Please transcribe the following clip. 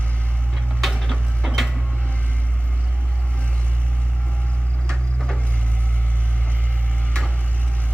(no speech)